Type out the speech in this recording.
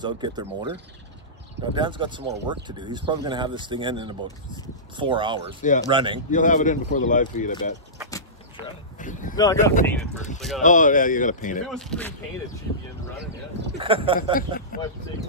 Out get their motor. Now Dan's got some more work to do. He's probably going to have this thing in about 4 hours. Yeah. Running. You'll have it in before the live feed, I bet. No, I gotta paint it first. Oh yeah, you gotta paint it. If it was pre-painted, she'd be in running, yeah. Might take